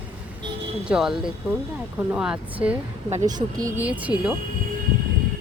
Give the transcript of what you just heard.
জল দেখুন এখনও আছে, মানে শুকিয়ে গিয়েছিল।